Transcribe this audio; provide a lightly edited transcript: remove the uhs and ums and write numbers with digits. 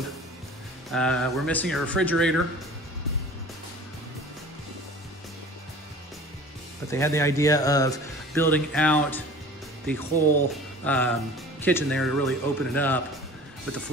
We're missing a refrigerator, but they had the idea of building out the whole kitchen there to really open it up with the floor.